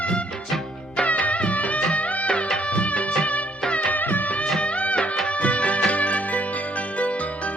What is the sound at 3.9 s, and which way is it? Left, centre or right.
Music of bollywood, left.